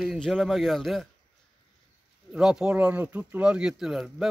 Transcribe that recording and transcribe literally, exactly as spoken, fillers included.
İnceleme geldi. Raporlarını tuttular, gittiler. Ben